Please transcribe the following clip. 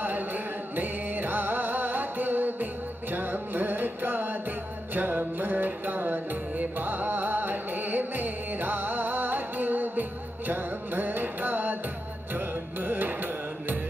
मेरा दिल भी चमका दे चमकाने वाले, मेरा दिल भी चमका दे चमकाने।